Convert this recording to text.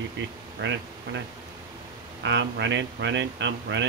Running, running. I'm running, running, I'm running.